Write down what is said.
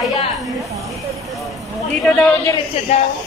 Dito daw, diretso daw.